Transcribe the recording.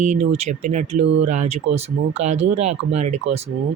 నువ్వు చెప్పినట్లు రాజు కోసము కాదు, రాకుమారుడి కోసము.